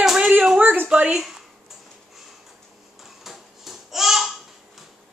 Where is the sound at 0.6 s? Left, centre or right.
Right.